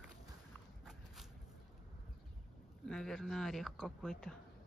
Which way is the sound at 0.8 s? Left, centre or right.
Centre.